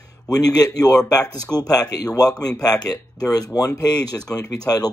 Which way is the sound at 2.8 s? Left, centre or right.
Left.